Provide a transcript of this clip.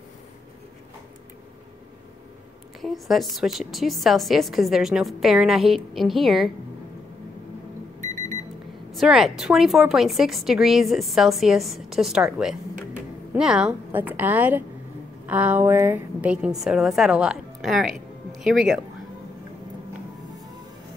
Okay, so let's switch it to Celsius because there's no Fahrenheit in here. So we're at 24.6 degrees Celsius to start with. Now let's add our baking soda. Let's add a lot. All right, here we go.